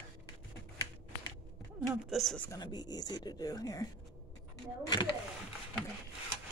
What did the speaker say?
I don't know if this is going to be easy to do here. No way. Okay.